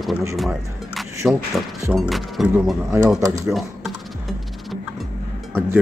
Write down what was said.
Такой нажимает. Щелк, так, все у меня придумано. А я вот так сделал. Отдельно.